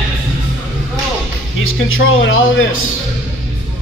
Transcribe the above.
He's controlling all of this.